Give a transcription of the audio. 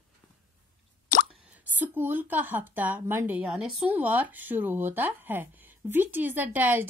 School का हफ्ता Monday यानी सोमवार शुरू होता है। Which is the dash.